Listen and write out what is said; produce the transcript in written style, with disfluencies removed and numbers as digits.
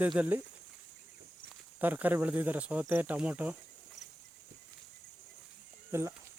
ಮಧ್ಯದಲ್ಲಿ ತರಕಾರಿ ಬೆಳೆದಿದ್ದಾರೆ, ಸೌತೆ, ಟೊಮೊಟೊ ಎಲ್ಲ.